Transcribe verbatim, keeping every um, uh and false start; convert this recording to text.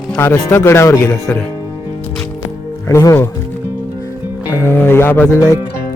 हा रस्ता गडावर गेला सरळ. आणि हो, अं, या बाजूला एक.